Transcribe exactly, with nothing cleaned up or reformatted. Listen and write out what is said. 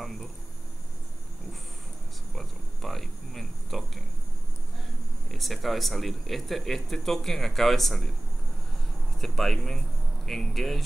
Uf, S cuatro Payment Token. Ese acaba de salir. Este, este token acaba de salir. Este Payment Engage.